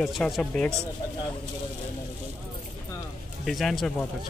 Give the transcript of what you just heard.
अच्छा अच्छा bags, design से बहुत अच्छा।